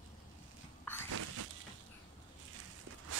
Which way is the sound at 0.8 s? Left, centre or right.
Centre.